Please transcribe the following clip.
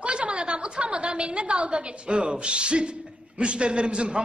Kocaman adam utanmadan benimle dalga geçiyor. Oh shit! Müşterilerimizin.